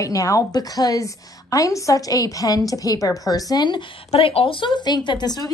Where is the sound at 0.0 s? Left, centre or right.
Left.